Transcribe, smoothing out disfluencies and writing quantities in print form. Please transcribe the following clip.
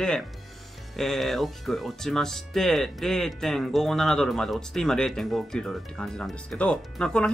で、大きく落ちまして、0.57ドルまで落ちて、今0.59ドルって感じなんですけど、まあ、この